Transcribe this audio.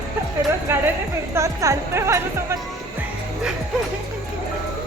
रोज garden फिरतात, चालतोय माझ्यासोबत.